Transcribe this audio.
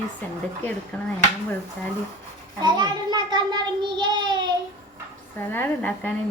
എന്തൊക്കെ എടുക്കണം നേരം വെളുത്താൽ? സലാഡ് ഉണ്ടാക്കാൻ.